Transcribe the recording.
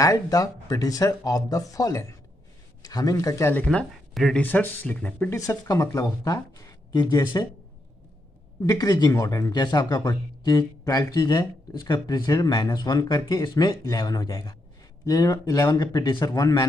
Write the predecessor of the following. हमें इनका क्या लिखना, प्रीडिसेसर्स लिखना है। प्रीडिसेसर्स का मतलब होता है कि जैसे डिक्रीजिंग ऑर्डर में, जैसे आपका कोई चीज 12 चीज़ है तो इसका प्रीडिसेसर -1 करके इसमें 11 हो जाएगा। 11 का प्रीडिसेसर 1।